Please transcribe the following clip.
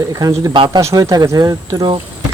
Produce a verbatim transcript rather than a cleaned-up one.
এখানে যদি বাতাস হয়ে থাকে সেক্ষেত্রেও।